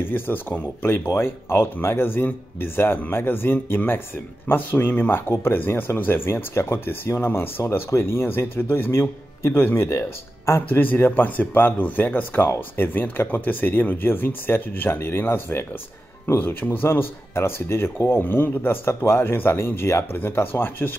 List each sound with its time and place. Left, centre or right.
0.0 s speech: left
10.8 s speech: left